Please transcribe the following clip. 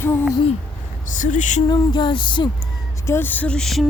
Oğlum, sarışınım gelsin. Gel sarışınım.